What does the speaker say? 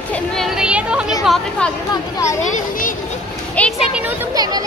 मिल रही है, तो हम लोग वहाँ पे भागते भागते जा रहे हैं। एक सेकंड और तुम कैमरा।